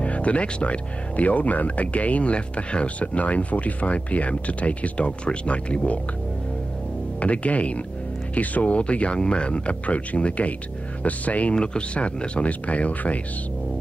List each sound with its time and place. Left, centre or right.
0.0 s speech: left
7.2 s speech: left
11.5 s speech: left